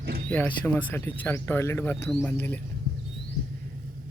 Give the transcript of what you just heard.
या आश्रमासाठी चार toilet bathroom बांधलेले आहेत.